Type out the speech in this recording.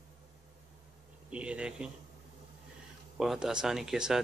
ये देखें, बहुत आसानी के साथ।